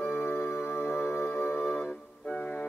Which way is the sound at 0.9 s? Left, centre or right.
Left.